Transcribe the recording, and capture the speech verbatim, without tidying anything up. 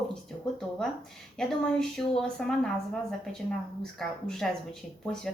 Повністю готова. Я думаю, що сама назва "запечена гуска" вже звучить по.